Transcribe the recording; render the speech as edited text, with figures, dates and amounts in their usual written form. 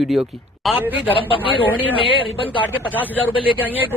Video की। आपकी धर्मपत्नी रोहिणी में रिबन काट के 50,000 रुपए लेके आई है।